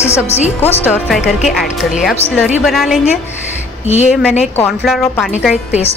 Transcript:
सब्जी को stir fry करके ऐड कर लिया। अब स्लरी बना लेंगे। ये मैंने कॉर्नफ्लावर और पानी का एक पेस्ट।